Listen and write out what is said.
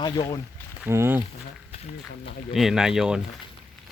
โยน อืม นะฮะนี่ทำนาโยน นี่นายโยน